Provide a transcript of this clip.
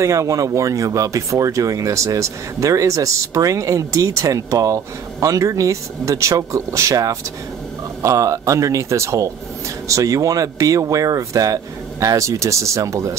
Thing I want to warn you about before doing this is there is a spring and detent ball underneath the choke shaft, underneath this hole. So you want to be aware of that as you disassemble this.